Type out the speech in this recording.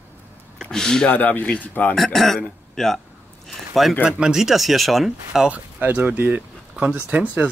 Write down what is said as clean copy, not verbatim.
Die da habe ich richtig Panik. Also ja. Vor allem, man sieht das hier schon, auch also die Konsistenz der